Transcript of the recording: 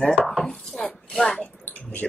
Né? É, vai.